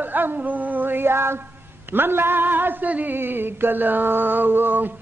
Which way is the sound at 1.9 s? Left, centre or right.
Right.